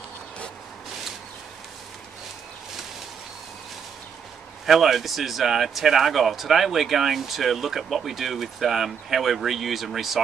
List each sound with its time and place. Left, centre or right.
4.6 s speech: centre